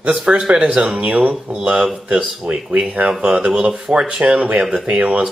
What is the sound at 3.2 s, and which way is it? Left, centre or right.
Speech, right.